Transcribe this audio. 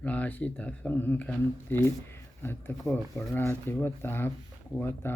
Aparājitasaṅghanti. Atha kho aparā devatā bhagavato